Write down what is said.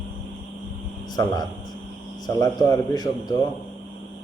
সালাত। সালাত আরবি শব্দ।